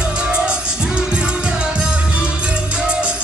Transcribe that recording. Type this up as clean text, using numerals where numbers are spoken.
You knew that, you didn't know.